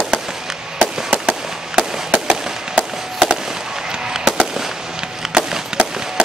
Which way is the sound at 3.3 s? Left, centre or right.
Centre.